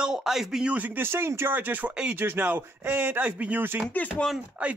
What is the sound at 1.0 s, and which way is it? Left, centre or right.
Speech, right.